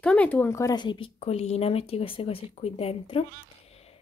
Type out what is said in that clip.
Come tu ancora sei piccolina, metti queste cose qui dentro.